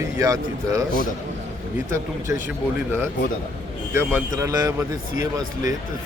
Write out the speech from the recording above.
या तिथं. हो दादा. मी तर तुमच्याशी बोलीनच. हो दादा. उद्या मंत्रालयामध्ये सीएम असले तर.